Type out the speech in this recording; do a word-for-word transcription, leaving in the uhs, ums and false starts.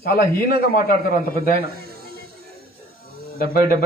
చాలా హీనంగా మాట్లాడతారు. అంత పెద్ద ఆయన, డెబ్బై డెబ్బై.